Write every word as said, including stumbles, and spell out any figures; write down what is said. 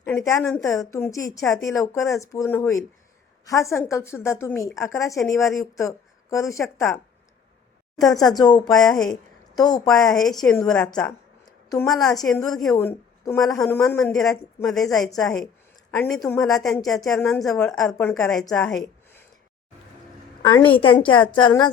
आणि त्यानंतर तुमची इच्छा ती लवकरच पूर्ण होईल. हा संकल्पसुद्धा तुम्ही अकरा शनिवारयुक्त करू शकता. नंतरचा जो उपाय आहे तो उपाय आहे शेंदुराचा. तुम्हाला शेंदूर घेऊन तुम्हाला हनुमान मंदिरामध्ये जायचं आहे आणि तुम्हाला त्यांच्या चरणांजवळ अर्पण करायचं आहे आणि त्यांच्या चरणा.